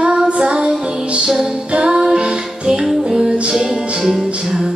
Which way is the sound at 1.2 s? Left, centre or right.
Right.